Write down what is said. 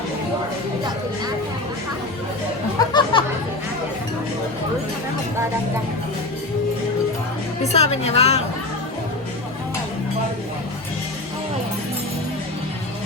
อยากถึงหน้าแทนนะคะ ตาดำจัง พิซซ่าเป็นไงบ้าง